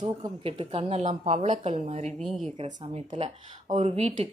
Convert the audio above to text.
தூக்கம் கெட்டு கண்ணெல்லாம் பவளக்கல் மாதிரி வீங்கி இருக்கிற சமயத்தில் அவர் வீட்டுக்கு.